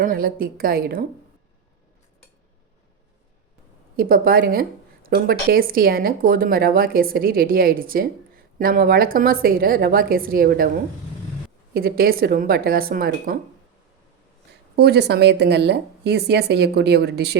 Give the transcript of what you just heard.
நல்லா திக்காகிடும். இப்போ பாருங்கள், ரொம்ப டேஸ்டியான கோதுமை ரவா கேசரி ரெடி ஆயிடுச்சு. நம்ம வழக்கமாக செய்கிற ரவா கேசரியை விடவும் இது டேஸ்ட்டு ரொம்ப அட்டகாசமாக இருக்கும். பூஜை சமயத்துங்களில் ஈஸியாக செய்யக்கூடிய ஒரு டிஷ்ஷு.